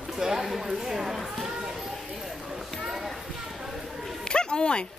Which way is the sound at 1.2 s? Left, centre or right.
Centre.